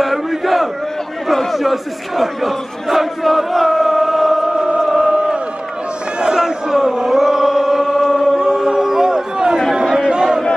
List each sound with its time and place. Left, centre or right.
0.0 s battle cry: centre
1.2 s crowd: centre
4.5 s choir: centre
4.8 s a sound: centre
5.1 s crowd: right
6.1 s a sound: centre
6.7 s chant: centre
8.4 s a sound: centre
9.8 s chatter: centre